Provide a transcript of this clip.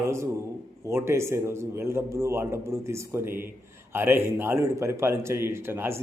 రోజు ఓటేసే రోజు వీళ్ళ డబ్బులు వాళ్ళ డబ్బులు తీసుకొని అరే ఇన్నాళ్ళు వీడు పరిపాలించాడు, ఇట్లా నాశనం.